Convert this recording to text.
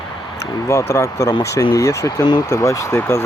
Два трактора машині є що тягнути, бачите, яка.